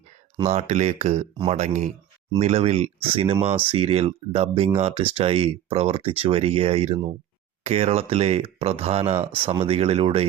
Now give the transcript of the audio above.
നാട്ടിലേക്ക് മടങ്ങി. നിലവിൽ cinema, serial dubbing ആർട്ടിസ്റ്റായി പ്രവർത്തിച്ചു വരികയായിരുന്നു. കേരളത്തിലെ പ്രധാന സമിതികളിലൂടെ.